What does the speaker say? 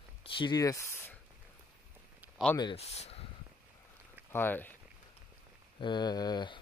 霧です。雨です。はい。